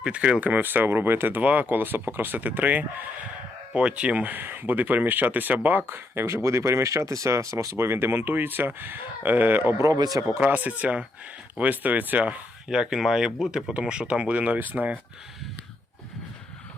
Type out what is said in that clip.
Підкрилками все обробити два, колесо покрасити три. Потім буде переміщатися бак. Як вже буде переміщатися, само собою він демонтується, обробиться, покраситься, виставиться, як він має бути, тому що там буде навісне.